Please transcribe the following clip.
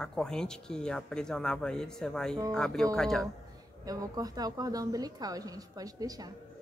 A corrente que aprisionava ele, você vai abrir o cadeado. Eu vou cortar o cordão umbilical, gente, pode deixar.